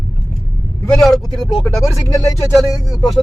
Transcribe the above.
ഇവരാണ് കുത്തിരുന്ന് ബ്ലോക്ക് ഉണ്ടാക്കുക. ഒരു സിഗ്നൽ ലൈറ്റ് വെച്ചാൽ പ്രശ്നം.